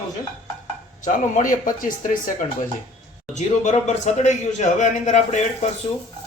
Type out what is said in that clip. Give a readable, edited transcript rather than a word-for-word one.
છે. ચાલો મળીએ 25-30 સેકન્ડ પછી. જીરું બરોબર સતળી ગયું છે. હવે આની અંદર આપણે એડ કરશું.